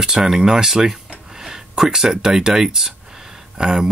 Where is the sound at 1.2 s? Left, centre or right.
Centre.